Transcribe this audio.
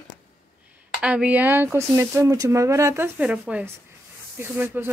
Había cocinetas mucho más baratas, pero pues dijo mi esposo,